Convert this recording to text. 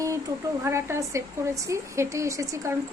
টোটো ভাড়াটা সেভ করেছি, হেঁটে এসেছি, কারণ।